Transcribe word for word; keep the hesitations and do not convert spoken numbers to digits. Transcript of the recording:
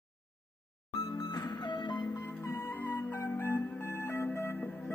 (no speech)